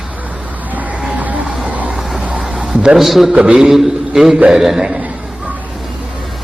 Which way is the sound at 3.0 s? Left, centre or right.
Centre.